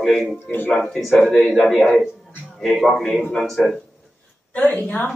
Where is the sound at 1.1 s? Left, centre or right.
Centre.